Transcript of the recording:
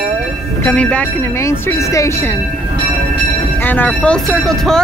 Coming back into Main Street Station. And our full circle tour.